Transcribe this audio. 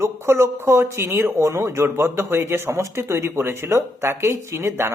লক্ষ লক্ষ চিনির অণু জোটবদ্ধ হয়ে যে সমষ্টি তৈরি করেছিল তাকেই চিনির দানা।